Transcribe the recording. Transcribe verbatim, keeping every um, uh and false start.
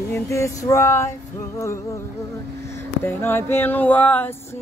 In this rifle, then I've been watching.